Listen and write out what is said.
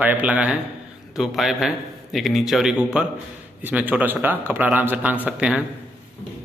Pipe लगा है, दो पाइप है, एक नीचे और एक ऊपर। इसमें छोटा छोटा कपड़ा आराम से टांग सकते हैं।